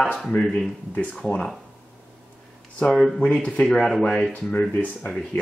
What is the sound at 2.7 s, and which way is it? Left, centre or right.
Speech, left.